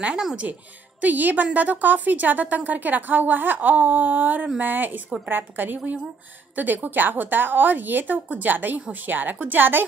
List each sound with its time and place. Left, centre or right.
0.4 s speech: right
1.0 s a woman's voice: right